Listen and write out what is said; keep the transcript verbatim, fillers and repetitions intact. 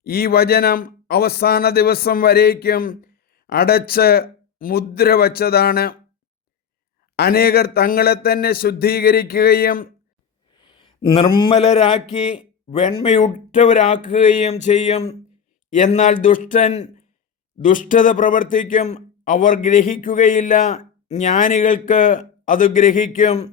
ഈ വചനം അവസാന ദിവസം വരേക്കും അടച്ച് മുദ്ര വച്ചതാണ്. അനേകർ തങ്ങളെ തന്നെ ശുദ്ധീകരിക്കുകയും നിർമ്മലരാക്കി വെണ്മയുറ്റവരാക്കുകയും ചെയ്യും. എന്നാൽ ദുഷ്ടൻ ദുഷ്ടത പ്രവർത്തിക്കും, അവർ ഗ്രഹിക്കുകയില്ല. ജ്ഞാനികൾക്ക് അത് ഗ്രഹിക്കും.